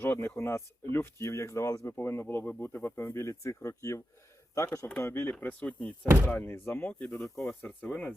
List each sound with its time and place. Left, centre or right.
0.0 s speech: left
5.0 s speech: left